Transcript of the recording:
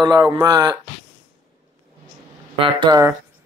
Little old Mike. Right there.